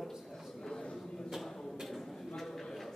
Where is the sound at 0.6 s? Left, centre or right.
Centre.